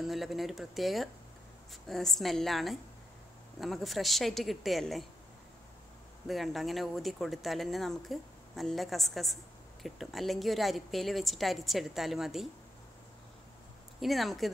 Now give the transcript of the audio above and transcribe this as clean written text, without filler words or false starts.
ഒന്നുമില്ല. പിന്നെ ഒരു പ്രത്യേക സ്മെല്ലാണ്, നമുക്ക് ഫ്രഷായിട്ട് കിട്ടുകയല്ലേ. ഇത് കണ്ടോ, അങ്ങനെ ഊതി കൊടുത്താൽ തന്നെ നമുക്ക് നല്ല കസ്കസ് കിട്ടും. അല്ലെങ്കിൽ ഒരു അരിപ്പയിൽ വെച്ചിട്ട് അരിച്ചെടുത്താലും മതി. ഇനി നമുക്ക്